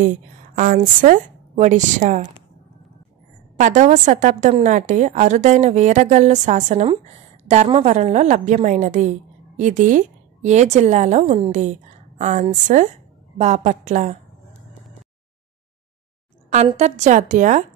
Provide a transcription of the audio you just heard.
Answer Odisha. 10వ శతాబ్దం నాటి అరుదైన వీరగల్లు శాసనం ధర్మవరంలో లభ్యమైనది. ఇది ఏ జిల్లాలో ఉంది? ఆన్సర్ బాపట్ల. అంతర్జాతీయ